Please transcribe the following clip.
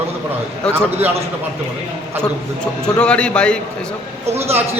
মধ্যে করা হয়েছে। আগামী দিনে আরও সেটা বাড়তে পারে। ছোটো গাড়ি, বাইক এসব? ওগুলো তো আছে।